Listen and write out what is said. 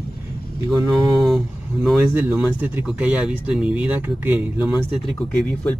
Digo, no es de lo más tétrico que haya visto en mi vida. Creo que lo más tétrico que vi fue el